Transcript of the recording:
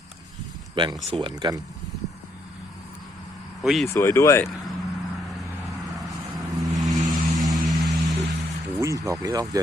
แบ่งส่วนกัน เฮ้ยสวยด้วย อุ้ยดอกนี้ดอกใหญ่